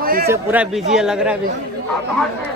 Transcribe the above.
पीछे पूरा बिजी है लग रहा है।